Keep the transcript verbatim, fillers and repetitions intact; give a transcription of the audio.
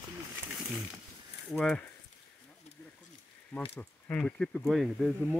Well, Manso, we keep going. There's more.